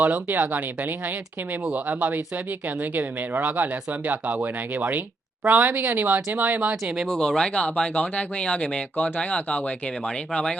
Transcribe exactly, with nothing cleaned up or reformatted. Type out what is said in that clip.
ဘောလုံးပြကနေဘယ်လင်ဟန်ရဲ့ခင်းပေးမှုကိုအမ်ဘာပေဆွဲပြေးကန်သွင်းခဲ့ပေမဲ့ရာရာကလက်စွမ်းပြကာကွယ်နိုင်ခဲ့ပါတယ်။ပရာပိုင်းပြီးကန်ဒီမှာတင်းမာရဲ့မတင်ပေးမှုကိုရိုက်ကအပိုင်ကောင်းတိုက်ခွင့်ရခဲ့မဲ့ကော်တိုင်းကကာကွယ်ခဲ့ပြန်ပါတယ်။ပရာပိုင်း